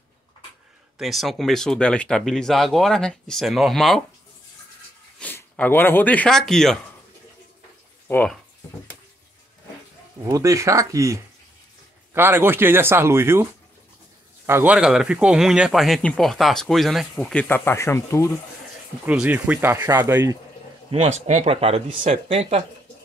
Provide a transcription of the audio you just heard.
A tensão começou dela a estabilizar agora, né? Isso é normal. Agora eu vou deixar aqui, ó. Ó. Vou deixar aqui. Cara, gostei dessa luz, viu? Agora, galera, ficou ruim, né? Pra gente importar as coisas, né? Porque tá taxando tudo. Inclusive, fui taxado aí numas compras, cara, de 70.